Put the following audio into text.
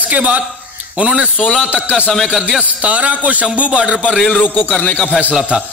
इसके बाद उन्होंने 16 तक का समय कर दिया। 17 को शंभू बॉर्डर पर रेल रोको करने का फैसला था।